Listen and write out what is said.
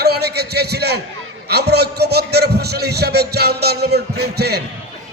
আরো অনেকে চেয়েছিলেন, আমরা ঐক্যবদ্ধের ফসল হিসাবে আন্দোলন চেয়েছেন।